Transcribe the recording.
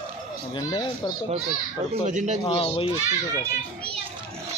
Magenta है, purple purple magenta भी। हाँ वही उसी को कहते हैं।